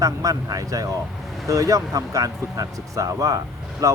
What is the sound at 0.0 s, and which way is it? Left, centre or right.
Speech, right.